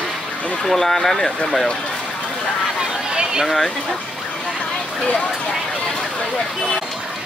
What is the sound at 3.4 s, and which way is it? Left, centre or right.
Speech, centre.